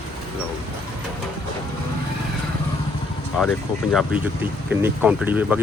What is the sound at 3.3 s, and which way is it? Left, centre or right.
Speech, centre.